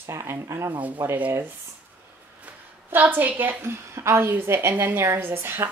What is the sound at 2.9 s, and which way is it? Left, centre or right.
A woman's voice, right.